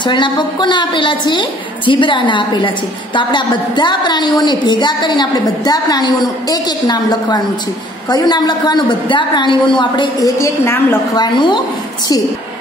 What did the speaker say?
પાછળના પગ કોના આપેલા છે? ઝીબ્રાના આપેલા છે. તો આપણે આ બધા પ્રાણીઓને ભેગા કરીને આપણે બધા પ્રાણીઓનું એક એક નામ લખવાનું છે. કયું નામ લખવાનું? બધા પ્રાણીઓનું આપણે એક એક નામ લખવાનું છે.